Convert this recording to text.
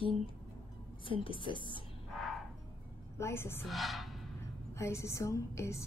Synthesis. Lysosome. Lysosome is